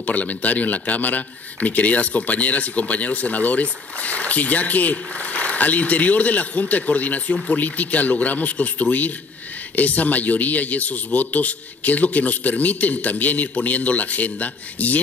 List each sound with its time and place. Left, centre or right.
0.0 s a man's voice: left